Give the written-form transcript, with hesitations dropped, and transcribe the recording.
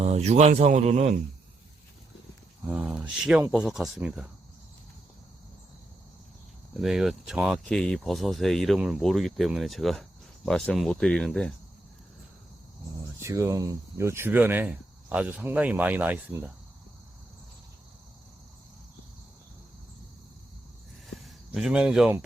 육안상으로는 식용버섯 같습니다. 근데 이거 정확히 이 버섯의 이름을 모르기 때문에 제가 말씀을 못 드리는데, 지금 요 주변에 아주 상당히 많이 나 있습니다. 요즘에는 좀